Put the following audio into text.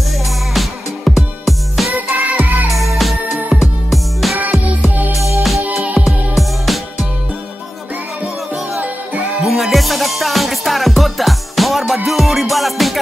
Bunga desa datang ke setarang kota, mawar baduri balas.